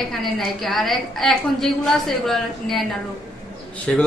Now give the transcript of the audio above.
এখানে নাই, আর এখন যেগুলো আছে এগুলো নেয় না লোক। সেগুলো।